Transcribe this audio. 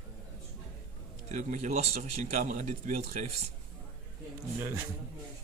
Het is ook een beetje lastig als je een camera dit beeld geeft. Ja.